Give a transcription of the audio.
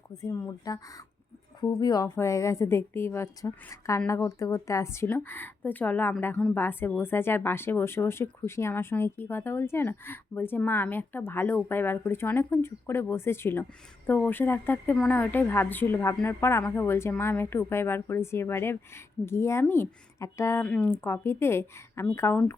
খুশির মুডটা খুবই অফ হয়ে গেছে, দেখতেই পাচ্ছ, কান্না করতে করতে আসছিলো। তো চলো আমরা এখন বাসে বসে আছি। আর বাসে বসে বসে খুশি আমার সঙ্গে কী কথা বলছে না, বলছে মা আমি একটা ভালো উপায় বার করেছি। অনেকক্ষণ চুপ করে বসেছিল, তো বসে থাকতে থাকতে মনে হয় ওটাই ভাবছিলো। ভাবনার পর আমাকে বলছে মা আমি একটা উপায় বার করেছি, এবারে গিয়ে আমি একটা কপিতে আমি কাউন্ট।